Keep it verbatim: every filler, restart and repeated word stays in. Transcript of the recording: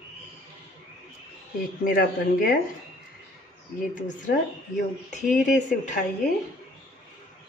एक मेरा बन गया, ये दूसरा, ये धीरे से उठाइए।